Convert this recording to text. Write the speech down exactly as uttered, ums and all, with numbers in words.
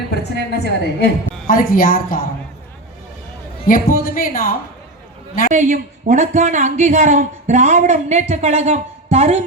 பிரச்சனை என்ன செய்வாரு? ஏ, அதுக்கு யார் காரணம்? எப்போதுமே நாம் நடையும் உனக்கான அங்கீகாரம் திராவிட முன்னேற்ற கழகம் தரும்.